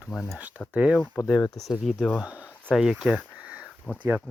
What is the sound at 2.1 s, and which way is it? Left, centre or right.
Speech, centre.